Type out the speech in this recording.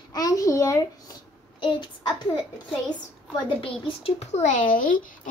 And here it's a place for the babies to play.